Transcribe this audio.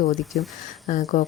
ചോദിക്കും.